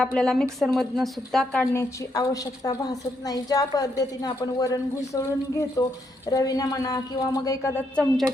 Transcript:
आपल्याला मिक्सरमधनं सुद्धा काढण्याची आवश्यकता भासत नाही. ज्या पद्धतीने आपण वरण घुसळून घेतो रवीना म्हणा किंवा मग एखादा चमचा.